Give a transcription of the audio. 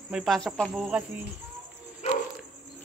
May pasok pa bukas eh.